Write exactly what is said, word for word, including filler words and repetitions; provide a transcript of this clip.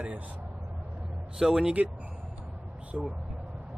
Is. So when you get, so.